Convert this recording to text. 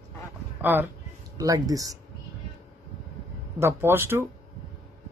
are like this. The positive.